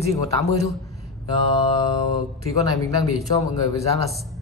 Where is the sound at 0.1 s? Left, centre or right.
Centre.